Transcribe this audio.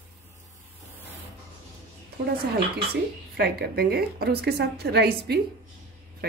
थोड़ा सा हल्की सी फ्राई कर देंगे और उसके साथ राइस भी फ्राई।